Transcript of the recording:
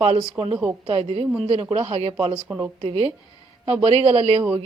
ಪಾಲಿಸ್ಕೊಂಡು ಹೋಗ್ತಾ ಇದ್ದೀವಿ. ಮುಂದೆನೂ ಕೂಡ ಹಾಗೆ ಪಾಲಿಸ್ಕೊಂಡು ಹೋಗ್ತೀವಿ. ನಾವು ಬರಿಗಾಲಲ್ಲೇ ಹೋಗಿ.